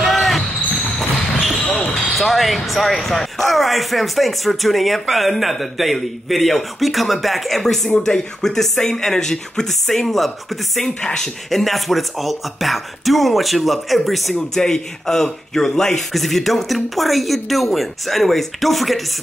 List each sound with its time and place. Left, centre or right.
0.0 s basketball bounce: centre
0.9 s a sound: centre
2.1 s speech: centre
8.0 s speech: centre
11.0 s speech: left
11.5 s speech: centre
14.3 s speech: centre